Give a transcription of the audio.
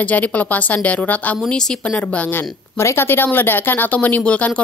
Terjadi pelepasan darurat amunisi penerbangan. Mereka tidak meledakkan atau menimbulkan.